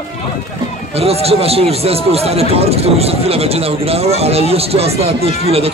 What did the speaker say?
Rozgrzewa się już zespół Stary Port, który już za chwilę będzie nam grał, ale jeszcze ostatnie chwile do